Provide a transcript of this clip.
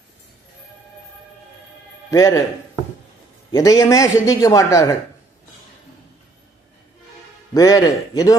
வேறு எதையுமே சிந்திக்க மாட்டார்கள். வேறு எதுவும்.